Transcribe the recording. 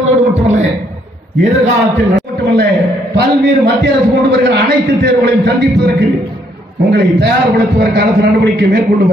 மட்டுமல்ல, எதிர்காலத்தில் மட்டுமல்ல, பல்வேறு மத்திய அரசு கொண்டு வருகிற அனைத்து தேர்வுகளையும் சந்திப்பதற்கு உங்களை தயார்படுத்துவதற்கு அரசு நடவடிக்கை மேற்கொண்டு.